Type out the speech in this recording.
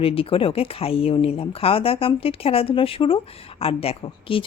Ready করে ওকে খাইয়েও নিলাম। খাওয়া দাওয়া কমপ্লিট, খেলাধুলো শুরু। আর দেখো কি।